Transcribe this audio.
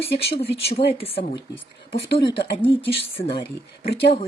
Ось якщо ви відчуваєте самотність, повторюєте одні й ті ж сценарії, притягуєте.